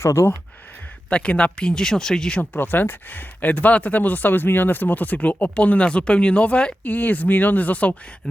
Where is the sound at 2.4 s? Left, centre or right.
Left.